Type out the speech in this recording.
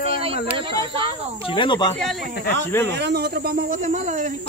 Chileno, pa. Chileno. Ahora nosotros vamos a Guatemala de vez en cuando.